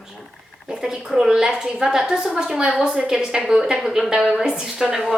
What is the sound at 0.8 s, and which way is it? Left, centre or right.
A woman's voice, centre.